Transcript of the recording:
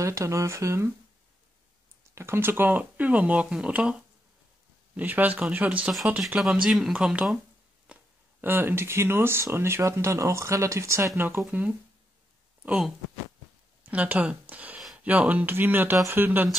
Der neue Film. Der kommt sogar übermorgen, oder? Nee, ich weiß gar nicht. Heute ist der 4. Ich glaube, am 7. kommt er in die Kinos und ich werde ihn dann auch relativ zeitnah gucken. Oh. Na toll. Ja, und wie mir der Film dann